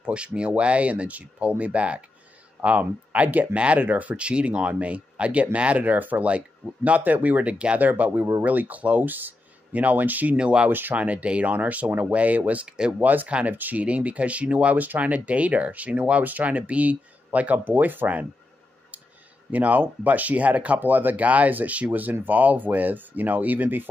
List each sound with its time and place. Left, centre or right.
0.0 s speech: right
7.8 s speech: right
10.3 s speech: centre
10.7 s speech: right
11.0 s speech: right
12.6 s speech: centre
13.0 s speech: right
19.5 s speech: right